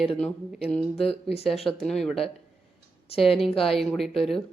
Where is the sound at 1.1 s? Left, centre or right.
Left.